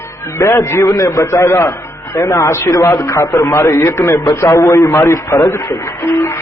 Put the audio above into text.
બે જીવને બચાવ્યા, એના આશીર્વાદ ખાતર મારે એકને બચાવવો એ મારી ફરજ થઈ.